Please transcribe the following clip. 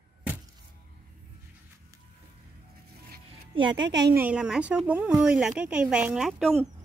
Và cái cây này là mã số 40, là cái cây vàng lá trung.